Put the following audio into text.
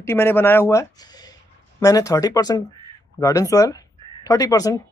मिट्टी मैंने बनाया हुआ है। मैंने 30% गार्डन सॉइल, 30%